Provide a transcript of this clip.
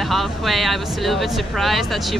Halfway, I was a little bit surprised that she